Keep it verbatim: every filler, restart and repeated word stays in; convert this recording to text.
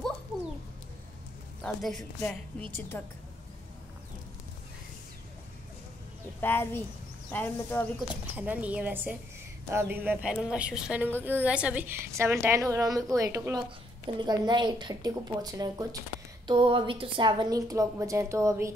आप देख सकते हैं नीचे तक। ये पैर भी, पैर में तो अभी कुछ पहना नहीं है वैसे, अभी मैं पहनूंगा, शूज़ पहनूंगा, क्योंकि गाइस अभी सेवन टेन हो रहा है, मेरे को एट ओ क्लॉक को निकलना है, एट थर्टी को पहुंचना है कुछ, तो अभी तो सेवन ही क्लॉक बजे हैं, तो अभी।